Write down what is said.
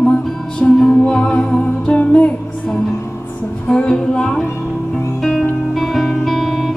Much and the water makes sense of her life.